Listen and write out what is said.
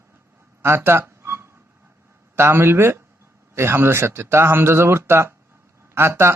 আতা, তা মিলবে এই হামজার সাথে, তা হামজা জবর তা, আতা।